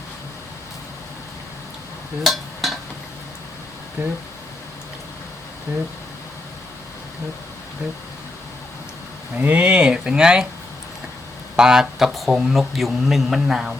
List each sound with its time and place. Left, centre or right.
2.2 s a sound: centre
4.0 s speech: right
9.4 s speech: centre
11.5 s speech: centre